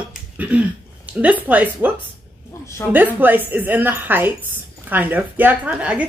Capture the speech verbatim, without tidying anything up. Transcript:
This place, whoops. This place is in the Heights, kind of. Yeah, kind of. I guess.